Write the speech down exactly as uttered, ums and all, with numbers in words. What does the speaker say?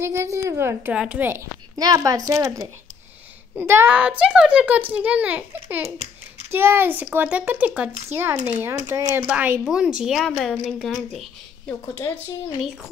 Da.